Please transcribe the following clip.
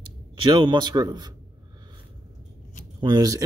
Joe Musgrove. One of those